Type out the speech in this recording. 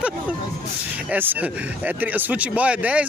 Futebol é 10.